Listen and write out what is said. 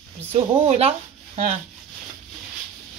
بسهولة. ها.